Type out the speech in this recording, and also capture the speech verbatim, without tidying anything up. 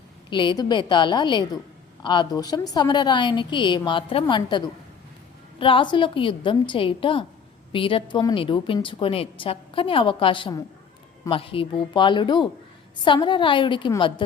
లేదు బేతాళా, లేదు. ఆ దోషం సమరరాయునికి ఏమాత్రం అంటదు. రాజులకు యుద్ధం చేయుట వీరత్వము నిరూపించుకునే చక్కని అవకాశము. మహీభూపాలుడు సమరరాయుడికి మద్దతు.